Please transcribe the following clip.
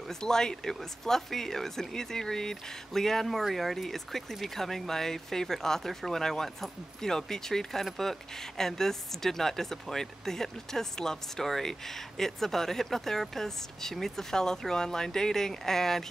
It was light, it was fluffy, it was an easy read. Liane Moriarty is quickly becoming my favorite author for when I want some, you know, beach read kind of book, and this did not disappoint. The Hypnotist's Love Story. It's about a hypnotherapist. She meets a fellow through online dating, and he